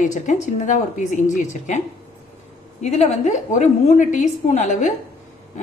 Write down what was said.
வச்சுருக்கேன். சின்னதாக ஒரு பீஸ் இஞ்சி வச்சுருக்கேன். இதில் வந்து ஒரு 3 டீஸ்பூன் அளவு.